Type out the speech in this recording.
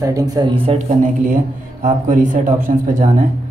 Setting से reset करने के लिए आपको रीसेट ऑप्शंस पे जाना है।